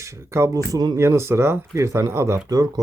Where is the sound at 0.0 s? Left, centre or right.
Right.